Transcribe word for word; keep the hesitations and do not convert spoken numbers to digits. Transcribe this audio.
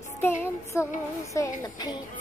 Stencils and the paint.